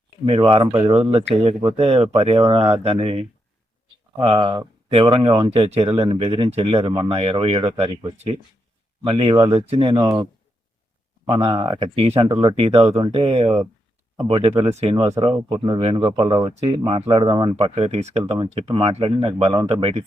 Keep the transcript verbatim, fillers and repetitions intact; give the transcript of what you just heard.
మీరు వారం పది రోజుల్లో చేయకపోతే పర్యావరణ దాన్ని ఆ, తీవ్రంగా ఉంచే చర్యలను బెదిరించి వెళ్ళారు. మొన్న ఇరవై ఏడో తారీఖు వచ్చి మళ్ళీ ఇవాళ వచ్చి నేను మన అక్కడ టీ సెంటర్లో టీ తాగుతుంటే బొడ్డేపల్లి శ్రీనివాసరావు, పుట్నూరు వేణుగోపాలరావు వచ్చి మాట్లాడదామని పక్కకు తీసుకెళ్తామని చెప్పి మాట్లాడి నాకు బలవంతం బయటికి.